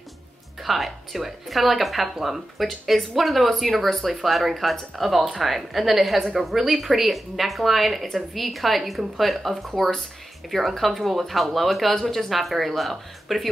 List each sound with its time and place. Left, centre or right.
0.7 s speech: centre